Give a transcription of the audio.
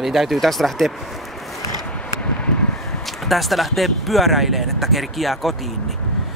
Niin täytyy tästä lähteä pyöräileen, että kerkiää kotiin. Niin.